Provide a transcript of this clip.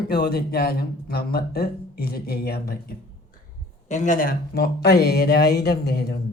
ചോദിച്ചാലും നമുക്ക് ഇത് ചെയ്യാൻ പറ്റും. എങ്ങനെ? മൊത്തം 7000 പേരുണ്ട്.